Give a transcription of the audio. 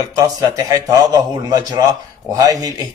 القص لتحت، هذا هو المجرى، وهاي هي.